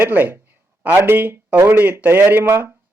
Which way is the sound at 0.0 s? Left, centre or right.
Right.